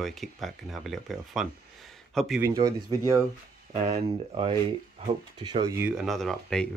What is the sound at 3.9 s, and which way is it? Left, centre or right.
Speech, right.